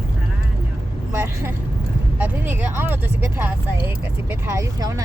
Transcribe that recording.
ศาลาแล้ว บัดที่นี่ก็เอ้าเราจะสิไปถ่าใส่ก็สิไปถ่าอยู่แถวนั้น